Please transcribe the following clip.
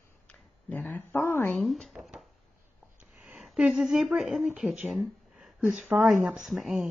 Then I find there's a zebra in the kitchen who's frying up some eggs.